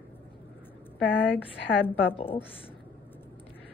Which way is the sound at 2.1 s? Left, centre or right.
Left.